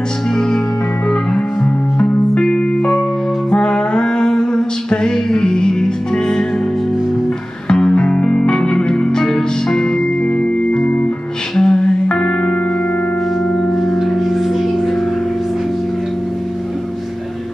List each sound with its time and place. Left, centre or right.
3.4 s music: left
7.9 s music: left; by 9.8 s centre
11.5 s music: centre